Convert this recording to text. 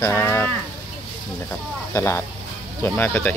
ครับ นี่นะครับ ตลาดส่วนมากก็จะ